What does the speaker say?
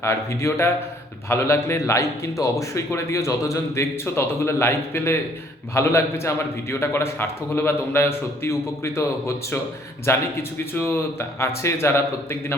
আর ভিডিওটা ভালো লাগলে লাইক কিন্তু অবশ্যই করে দিও। যতজন দেখছো ততগুলো লাইক পেলে ভালো লাগবে যে আমার ভিডিওটা করা সার্থক হলো বা তোমরা সত্যিই উপকৃত হচ্ছ। জানি কিছু কিছু আছে যারা প্রত্যেকদিন।